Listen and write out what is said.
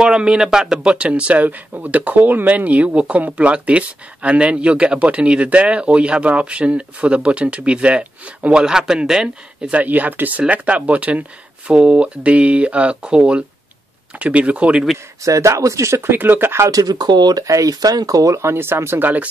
What I mean about the button, so the call menu will come up like this, and then you'll get a button either there, or you have an option for the button to be there. And what will happen then is that you have to select that button for the call to be recorded. So that was just a quick look at how to record a phone call on your Samsung Galaxy.